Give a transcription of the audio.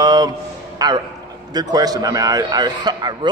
Good question. I mean, I really.